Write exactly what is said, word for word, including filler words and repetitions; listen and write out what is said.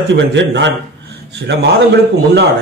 வந்தேன் நான். சில மாதங்களுக்கு முன்னால.